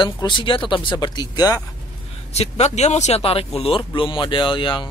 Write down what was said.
Dan kursi dia tetap bisa bertiga. Seatbelt dia masih yang tarik ulur, belum model yang